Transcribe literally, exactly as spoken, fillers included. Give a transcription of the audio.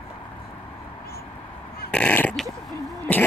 Да что ты придурок?